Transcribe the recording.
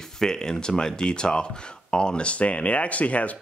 Fit into my Detolf on the stand. It actually has